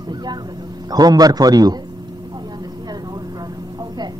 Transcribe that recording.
Homework for you. Okay.